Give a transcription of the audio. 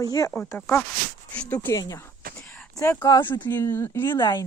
Є отака штукеня. Це кажуть лілейник.